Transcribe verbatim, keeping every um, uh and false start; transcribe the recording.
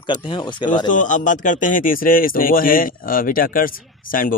करते हैं उसके बारे में। दोस्तों अब बात करते हैं तीसरे, तो वो है विटाकर्स साइन।